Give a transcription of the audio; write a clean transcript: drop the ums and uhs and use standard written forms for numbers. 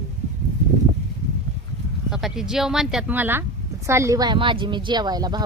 तो का ती जेव म्हणतात मला, चालली बाय माझी मी जेवायला भाऊ.